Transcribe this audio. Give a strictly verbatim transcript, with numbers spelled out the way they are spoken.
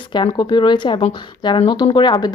Scan copy রয়েছে এবং যারা নতুন করে আবেদন।